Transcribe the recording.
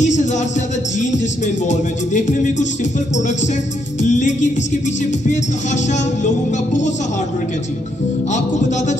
30,000 से ज़्यादा जीन जिसमें इन्वॉल्व है जी। देखने में कुछ सिंपल प्रोडक्ट्स हैं, लेकिन इसके पीछे बेतहाशा लोगों का बहुत सा हार्डवर्क है जी। आपको बताता।